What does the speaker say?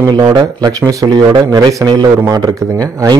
லட்சுமி சுழியோட நிறை சனையில் ஒரு மாடு இருக்குதுங்க.